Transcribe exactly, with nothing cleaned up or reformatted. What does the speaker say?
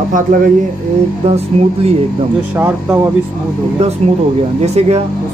आप हाथ लगाइए, एकदम स्मूथली, एकदम जो शार्प था वो अभी स्मूथ हो गया, एकदम स्मूथ हो गया। जैसे क्या।